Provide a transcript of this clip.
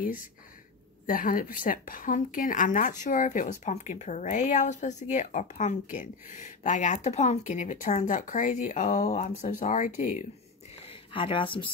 The 100% pumpkin. I'm not sure if it was pumpkin puree I was supposed to get or pumpkin. But I got the pumpkin. If it turns out crazy, oh, I'm so sorry too. I had to buy some.